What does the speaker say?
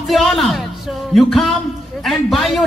The honor. You come and buy your